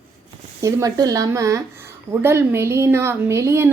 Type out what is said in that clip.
இது மட்டும் இல்லாமல் உடல் மெலியணும்.